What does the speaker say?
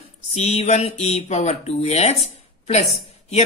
C1 e power 2x plus here.